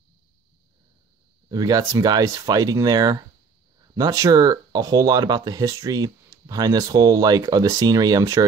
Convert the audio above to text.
We got some guys fighting there. Not sure a whole lot about the history behind this whole, like, the scenery. I'm sure.